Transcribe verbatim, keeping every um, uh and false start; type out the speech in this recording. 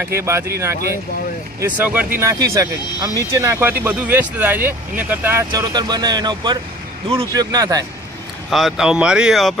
નાખે, બાજરી નાખે, એ સગવડથી નાખી શકે છે. આમ નીચે નાખવાથી બધું વેસ્ટ થાય છે, એને કરતાં આ ચરોતર બને એના ઉપર દુરુપયોગ ના થાય. મારી.